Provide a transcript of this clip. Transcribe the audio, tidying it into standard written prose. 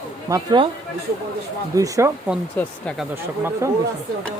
মাত্র 250 টাকা দর্শক, মাত্র 200।